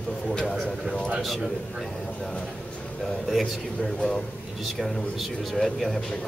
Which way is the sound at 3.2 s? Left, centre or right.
Centre.